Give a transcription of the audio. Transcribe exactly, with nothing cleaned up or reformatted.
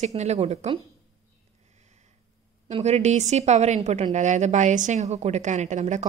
Signal കൊടുക്കും. നമുക്കൊരു D C power input ഉണ്ട്, അതായത് ബയസിംഗ് ഒക്കെ കൊടുക്കാനായിട്ട് നമ്മുടെ.